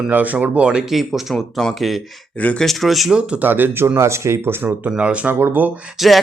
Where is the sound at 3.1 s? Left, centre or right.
Right.